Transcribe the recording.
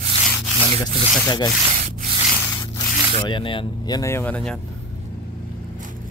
Manigas-nigas na siya, guys. So ayan na yan. Yan na yung ano niyan.